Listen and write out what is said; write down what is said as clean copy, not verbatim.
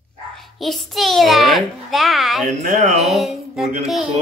You see that? Right. That and now we're going to close.